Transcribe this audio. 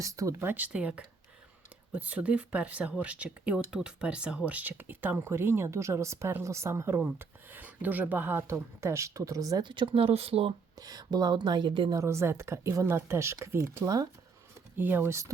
Ось тут, бачите, як от сюди вперся горщик, і отут вперся горщик, і там коріння дуже розперло сам ґрунт. Дуже багато теж тут розеточок наросло. Була одна єдина розетка, і вона теж квітла. І я ось тут.